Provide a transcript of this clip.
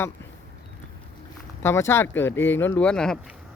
ธรรมชาติเกิดเองล้วนๆนะครับ